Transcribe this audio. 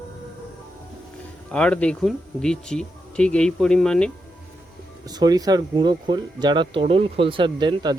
আর দেখুন দিচ্ছি ঠিক এই পরিমাণে সরিষার গুঁড়ো খোল। যারা তরল খোলসার দেন তাদের।